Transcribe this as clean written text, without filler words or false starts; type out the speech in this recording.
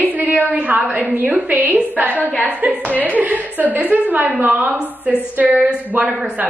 This video we have a new face, special guest Kristen. So this is my mom's sister's, one of her sons.